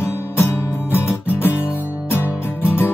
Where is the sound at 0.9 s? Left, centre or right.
Left.